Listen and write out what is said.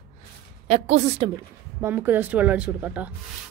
Ecosystem വരും. അപ്പം നമുക്ക് ജസ്റ്റ് വെള്ളം അടിച്ചു കൊടുക്കാം കേട്ടോ.